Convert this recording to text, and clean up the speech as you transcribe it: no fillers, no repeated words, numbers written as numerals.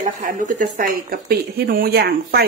แล้วค่ะ หนูก็จะใส่กะปิที่หนูย่างไฟ